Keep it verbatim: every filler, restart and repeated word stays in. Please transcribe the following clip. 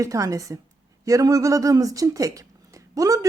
Bir tanesi. Yarım uyguladığımız için tek. Bunu